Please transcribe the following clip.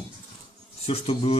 Все, что было.